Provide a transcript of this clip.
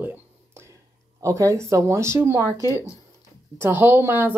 Okay, so once you mark it, to hold mine